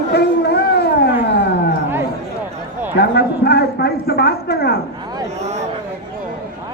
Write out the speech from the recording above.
ตึงแล้ว จังหวะสุดท้ายไปสะบัดนะครับ